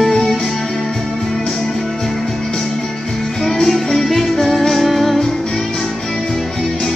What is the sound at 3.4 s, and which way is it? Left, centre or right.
Music, centre.